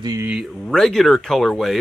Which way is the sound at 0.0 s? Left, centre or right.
Centre.